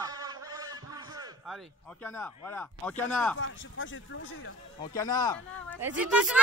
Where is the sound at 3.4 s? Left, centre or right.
Left.